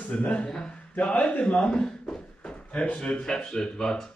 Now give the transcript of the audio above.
Ne? Ja. Der alte Mann. Pepschritt. Pepschritt, was?